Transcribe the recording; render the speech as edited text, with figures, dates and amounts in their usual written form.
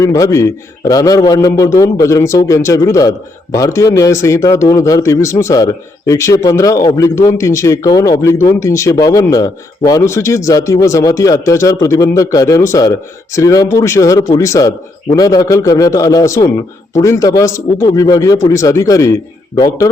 भाभी, राहणार ward number 2, Bajrang Chowk यांच्या विरोधात भारतीय न्याय संहिता 2023 नुसार 115/2, 351/2, 352 व अनुसूचित जाती व जमाती अत्याचार प्रतिबंधक कायद्यानुसार श्रीरामपूर शहर पोलिसात गुन्हा दाखल करण्यात आला असून पुढील तपास उपविभागीय पोलीस अधिकारी डॉक्टर.